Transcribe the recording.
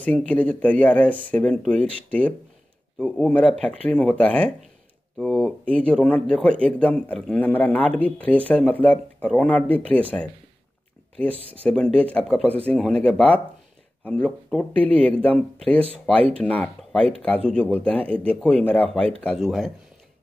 के लिए जो तैयार है 7 to 8 step, तो वो मेरा फैक्ट्री में होता है। तो ये जो रोनट देखो एकदम मेरा नाट भी फ्रेश है, मतलब रोनट भी फ्रेश है। फ्रेश 7 डेज आपका प्रोसेसिंग होने के बाद हम लोग टोटली एकदम fresh white nut, white काजू जो बोलते हैं, ये देखो ये मेरा वाइट काजू है।